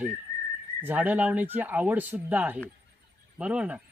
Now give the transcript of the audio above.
झाडं लावण्याची आवड सुद्धा आहे, बरोबर ना?